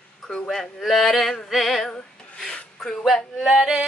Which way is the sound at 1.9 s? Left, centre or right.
Centre.